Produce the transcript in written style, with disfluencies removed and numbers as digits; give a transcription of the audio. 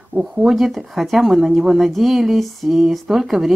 уходит, хотя мы на него надеялись и столько времени.